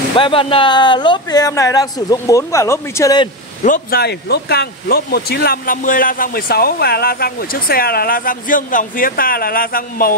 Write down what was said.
Về phần lốp thì em này đang sử dụng 4 quả lốp Michelin, lốp dày, lốp căng, lốp 195 50 la răng 16 và la răng của chiếc xe là la răng riêng dòng Fiesta là la răng màu.